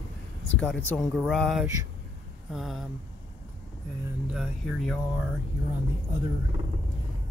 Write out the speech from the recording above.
It's got its own garage. And here you are, you're on the other